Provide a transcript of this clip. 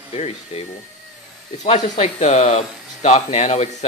Very stable. It flies just like the stock Nano, except